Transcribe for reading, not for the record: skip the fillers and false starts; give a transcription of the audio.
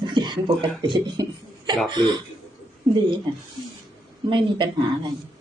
ทุกอย่างปกติ ราบรื่น ดีค่ะ ไม่มีปัญหาอะไร